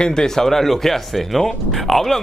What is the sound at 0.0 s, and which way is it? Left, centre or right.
Speech, centre.